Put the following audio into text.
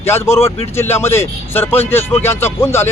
त्याचबरोबर बीड जिल्ह्यामध्ये सरपंच देशमुख यांचा खून झाले.